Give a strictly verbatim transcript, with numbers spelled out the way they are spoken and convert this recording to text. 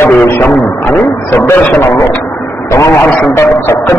దేశం అని సద్దర్శనంలో రమణ మహర్షి అంటారు. చక్కటి.